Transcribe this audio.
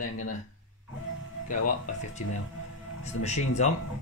Then going to go up by 50 mil. So the machine's on.